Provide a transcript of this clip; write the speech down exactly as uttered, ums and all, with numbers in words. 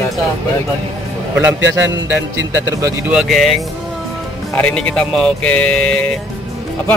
Pelampiasan dan cinta terbagi dua, geng. Hari ini kita mau ke apa?